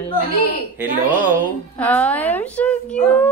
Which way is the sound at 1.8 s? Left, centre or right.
Centre.